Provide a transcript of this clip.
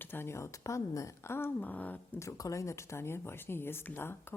Czytanie od Panny, a kolejne czytanie właśnie jest dla